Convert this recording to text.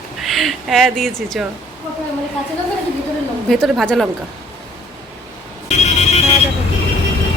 হ্যাঁ দিয়েছি, চ। মানে কাঁচা লঙ্কা নাকি ভেতরে লঙ্কা? ভেতরে ভাজা লঙ্কা। হ্যাঁ।